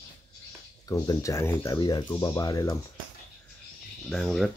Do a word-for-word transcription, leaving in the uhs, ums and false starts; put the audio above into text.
Còn tình trạng hiện tại bây giờ của ba ba Lê Lâm đang rất.